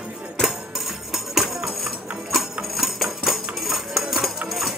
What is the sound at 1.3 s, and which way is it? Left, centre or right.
Music, centre.